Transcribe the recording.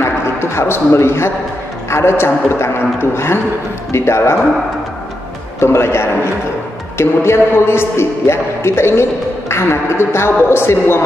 Anak itu harus melihat ada campur tangan Tuhan di dalam pembelajaran itu. Kemudian holistik ya, kita ingin anak itu tahu bahwa semua